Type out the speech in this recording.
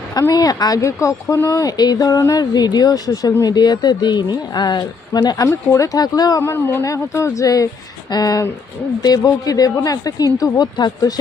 আমি আগে কখনো এই ধরনের ভিডিও সোশ্যাল মিডিয়াতে দিইনি, আর মানে আমি করে থাকলেও আমার মনে হতো যে দেবো কি দেবো না, একটা কিন্তু বোধ থাকতো।